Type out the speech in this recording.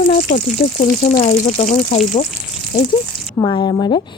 না পতিদেব কোন সময় আইব তখন খাইব। এই যে মা আমারে।